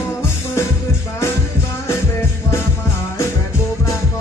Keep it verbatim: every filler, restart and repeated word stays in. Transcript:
มือขึ้นบายบายเป็นความหมายแฟนบูมลา